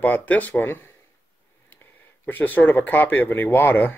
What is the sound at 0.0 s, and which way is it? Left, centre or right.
Speech, left.